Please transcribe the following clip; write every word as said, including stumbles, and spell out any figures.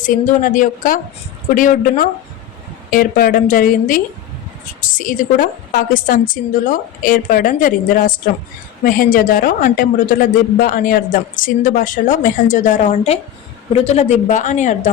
సింధు నది యొక్క కుడి ఒడ్డున ఏర్పడడం జరిగింది. ఇది కూడా పాకిస్తాన్ సింధులో ఏర్పడడం జరిగింది రాష్ట్రం. మొహెంజొదారో అంటే మృతుల దిబ్బ అని అర్థం. సింధు భాషలో మొహెంజొదారో అంటే మృతుల దిబ్బ అని అర్థం.